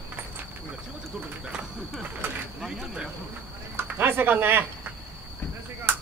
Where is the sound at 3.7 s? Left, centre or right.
Right.